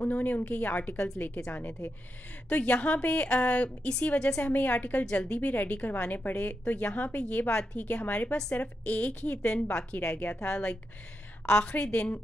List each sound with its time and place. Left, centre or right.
0.0 s a woman's voice: left